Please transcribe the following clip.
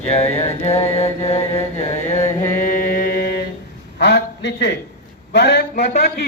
जय जय जय जय हे। हाथ नीचे। भारत माता की।